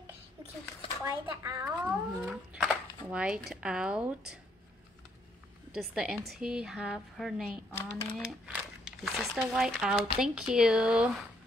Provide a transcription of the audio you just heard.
You can just white it out. White out. Does the auntie have her name on it? This is the white out. Thank you.